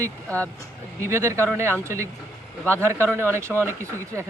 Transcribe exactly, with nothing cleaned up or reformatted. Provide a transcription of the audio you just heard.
বিভেদের কারণে, আঞ্চলিক বাধার কারণে অনেক সময় অনেক কিছু কিছু।